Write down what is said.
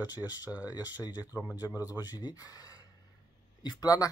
Rzeczy jeszcze idzie, którą będziemy rozwozili. I w planach